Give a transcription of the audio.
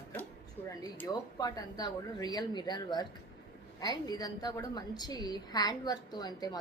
చూడండి, yoke part అంతా కూడా real mirror work and ఇదంతా కూడా మంచి హ్యాండ్ వర్క్తో అయితే.